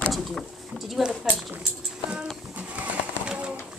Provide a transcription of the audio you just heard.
To do. Did you have a question?